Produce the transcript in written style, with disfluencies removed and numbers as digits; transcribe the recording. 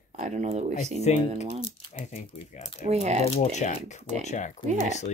I don't know that we've seen more than one. I think we've got that one, We have. But we'll check. We'll check when we sleep.